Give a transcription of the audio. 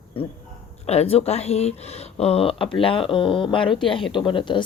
जो काही आपला मारुती आहे तो म्हणत.